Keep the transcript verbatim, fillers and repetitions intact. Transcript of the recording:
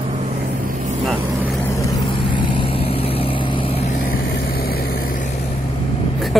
На.